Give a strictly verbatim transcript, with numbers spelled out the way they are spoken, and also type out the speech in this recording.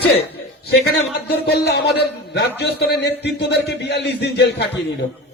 সেখানে মারধর করলে আমাদের রাজ্য স্তরের নেতৃত্বদেরকে বিয়াল্লিশ দিন জেল খাটিয়ে নিল।